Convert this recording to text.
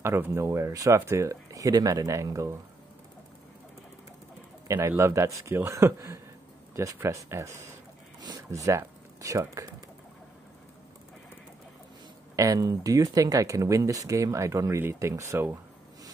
Out of nowhere. So I have to hit him at an angle. And I love that skill. Just press S. Zap. Chuck. And do you think I can win this game? I don't really think so.